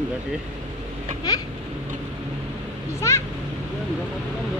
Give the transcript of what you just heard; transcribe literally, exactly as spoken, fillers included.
Enggak sih. Hah? Bisa? Ya enggak, tapi kan enggak.